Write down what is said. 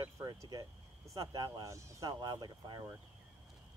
For it to get, it's not that loud. It's not loud like a firework.